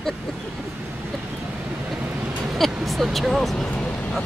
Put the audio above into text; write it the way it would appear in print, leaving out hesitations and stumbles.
So Charles was